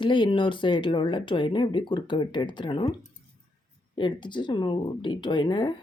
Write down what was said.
இல்லை இன்னொரு சைடில் உள்ள டொயினை இப்படி குறுக்க விட்டு எடுத்துடணும். எடுத்துகிட்டு நம்ம இப்படி டொயினை.